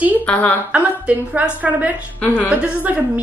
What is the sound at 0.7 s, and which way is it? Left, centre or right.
A woman's voice, right.